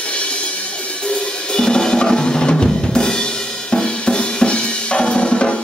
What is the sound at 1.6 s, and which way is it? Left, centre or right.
Drum, centre.